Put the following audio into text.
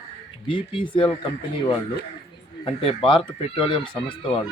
BPCL company వాళ్ళు, అంటే భారత పెట్రోలియం సంస్థ వాళ్ళు.